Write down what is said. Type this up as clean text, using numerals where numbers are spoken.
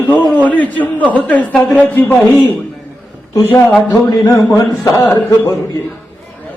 दोन ओली चिंब होते सादऱ्याची बाही, तुझ्या आठवणीनं मन सारखं भरून ये.